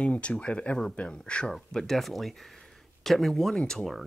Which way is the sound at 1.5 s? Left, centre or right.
Centre.